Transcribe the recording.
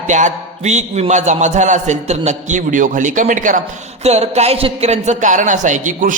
खात्यात पीक विमा जमा झाला असेल तर नक्की व्हिडिओ खाली कमेंट करा. तर काय शेतकऱ्यांचं कारण असं आहे की कृषी